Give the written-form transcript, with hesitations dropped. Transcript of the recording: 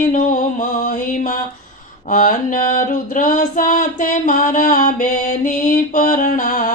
મહિમા. અન્ય રુદ્ર સાથે મારા બેની પરણા.